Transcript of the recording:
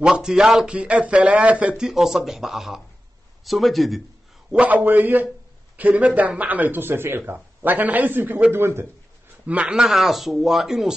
Waqtiyaalkii athalaathati oo saddexda ahaa. Soo ma jeedid? Waxa weeye kelimadan macnay tusay ficilkaa, laakiin maxay isimkii uga duwanta? Macnahaasu waa inuu.